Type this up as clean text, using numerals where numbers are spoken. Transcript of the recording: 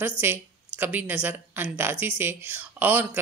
से, कभी नज़रअंदाजी से और।